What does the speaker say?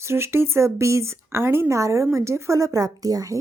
सृष्टीचं बीज आणि नारळ म्हणजे फलप्राप्ती आहे.